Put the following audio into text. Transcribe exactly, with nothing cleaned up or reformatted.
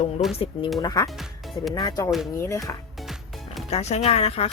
ตรงรุ่น สิบ นิ้วนะคะ จะเป็นหน้าจออย่างนี้เลยค่ะ การใช้งานนะคะ